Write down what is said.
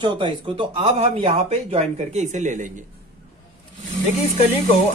होता है इसको। तो अब हम यहाँ पे ज्वाइन करके इसे ले लेंगे। देखिए इस कली को।